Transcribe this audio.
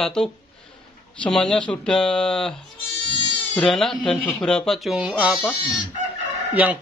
Satu semuanya sudah beranak dan beberapa cuma apa yang.